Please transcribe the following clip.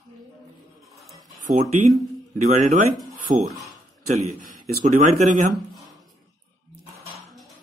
14 divided by 4। चलिए इसको divide करेंगे हम।